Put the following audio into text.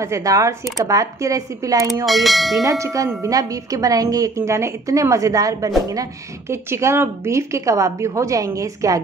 मज़ेदार सी कबाब की रेसिपी लाई हूँ और ये बिना चिकन बिना बीफ के बनाएंगे। यकीन जाने इतने मज़ेदार बनेंगे ना कि चिकन और बीफ के कबाब भी हो जाएंगे इसके आगे।